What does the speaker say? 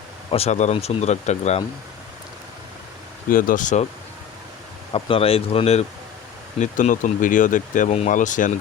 অসাধারণ সুন্দর একটা গ্রাম। প্রিয় দর্শক, আপনারা এই ধরনের নিত্য নতুন ভিডিও দেখতে এবং মালয়েশিয়ান।